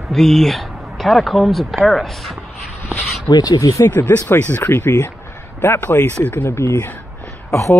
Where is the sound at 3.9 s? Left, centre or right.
Left.